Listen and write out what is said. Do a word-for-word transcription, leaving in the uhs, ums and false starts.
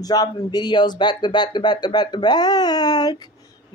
Dropping videos back to back to back to back to back.